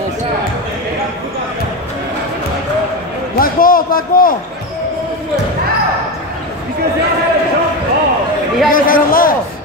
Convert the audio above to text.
Black ball, black ball. Because you guys had a left.